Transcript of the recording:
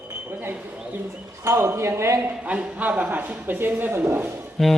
ເພິ່ນໃຫ້กินเช้าเที่ยงแลงอันภาพละ50%ได้เพิ่นว่า